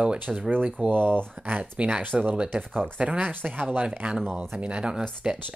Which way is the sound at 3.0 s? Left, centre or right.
Right.